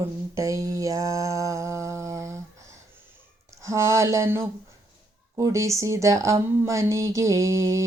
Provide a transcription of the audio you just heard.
ಉಂಟಯ್ಯ. ಹಾಲನ್ನು ಕುಡಿಸಿದ ಅಮ್ಮನಿಗೆ.